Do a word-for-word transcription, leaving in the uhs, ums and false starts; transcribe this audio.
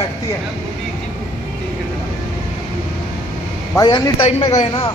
बैठती है भाई। एनी टाइम में गए ना।